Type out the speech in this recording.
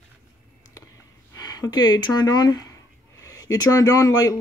Okay, turned on. You turned on, light.